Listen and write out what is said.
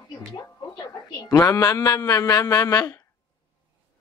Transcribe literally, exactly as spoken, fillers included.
Mama mama mama mama.